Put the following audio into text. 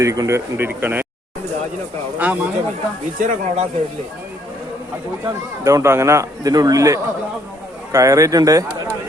കൊണ്ടിരിക്കണേ. ഇതുകൊണ്ട് അങ്ങനെ ഇതിന്റെ ഉള്ളില് കയറിയിട്ടുണ്ട്.